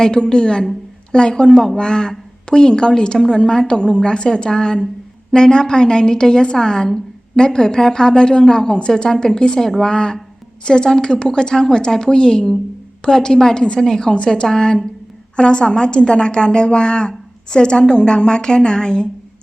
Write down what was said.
ในทุกเดือน หลายคนบอกว่าผู้หญิงเกาหลีจำนวนมากตกหลุมรักเซียวจาน ในหน้าภายในนิตยสาร ได้เผยแพร่ภาพและเรื่องราวของเซียวจานเป็นพิเศษว่า เซียวจานคือผู้กระชากหัวใจผู้หญิง เพื่ออธิบายถึงเสน่ห์ของเซียวจาน เราสามารถจินตนาการได้ว่าเซียวจานโด่งดังมากแค่ไหน